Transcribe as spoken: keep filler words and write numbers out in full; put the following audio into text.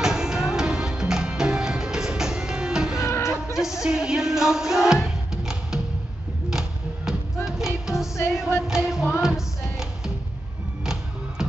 Doctors say you're no good, but people say what they wanna say.